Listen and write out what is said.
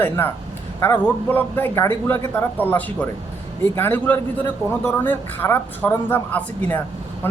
না, তারা road block দেয়, গাড়িগুলোকে তারা তল্লাশি করে, এই গাড়িগুলোর ভিতরে কোনো ধরনের খারাপ সরঞ্জাম আছে কিনা।